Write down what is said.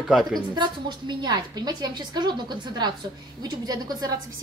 Эту концентрацию может менять. Понимаете, я вам сейчас скажу одну концентрацию, и вы будете одну концентрацию.